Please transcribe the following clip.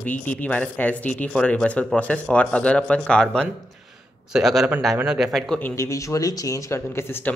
VTP minus SdT for a reversible process. और अगर अपन diamond और ग्रेफाइट को इंडिविजुअली चेंज करते हैं उनके सिस्टम।